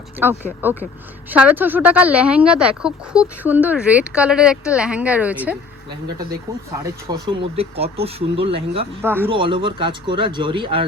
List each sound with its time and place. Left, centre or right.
0.2 s speech: centre
7.1 s speech: centre
9.0 s speech: centre